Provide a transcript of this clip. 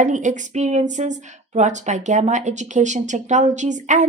Learning experiences brought by Gamma Education Technologies and